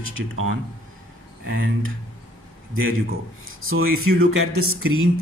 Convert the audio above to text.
Switched it on, and there you go. So if you look at the screen.